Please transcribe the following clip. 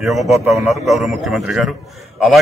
ఇవ్వబోతా ఉన్నారు గౌరవ ముఖ్యమంత్రి గారు. అలాగే.